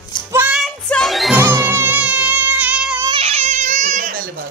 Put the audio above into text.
500 रुपए।